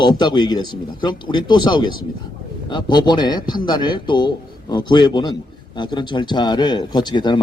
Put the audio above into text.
없다고 얘기를 했습니다. 그럼 우린 또 싸우겠습니다. 법원의 판단을 또 구해보는 그런 절차를 거치겠다는.